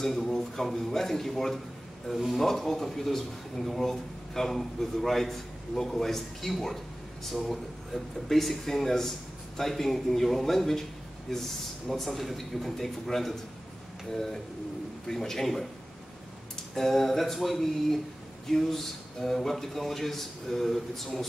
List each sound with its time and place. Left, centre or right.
0.0 s speech: centre
2.4 s speech: centre
16.7 s speech: centre